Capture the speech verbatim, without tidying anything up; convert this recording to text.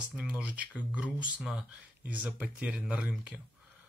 Немножечко грустно из-за потерь на рынке.